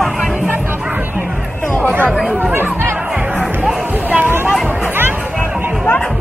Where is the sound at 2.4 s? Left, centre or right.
Right.